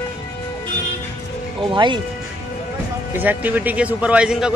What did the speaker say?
ओ भाई, इस एक्टिविटी के सुपरवाइजिंग का।